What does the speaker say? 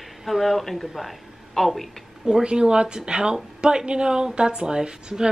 Hello and goodbye. All week. Working a lot didn't help, but you know, that's life. Sometimes.